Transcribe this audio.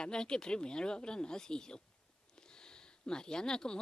Que primero habrá nacido. Mariana, como.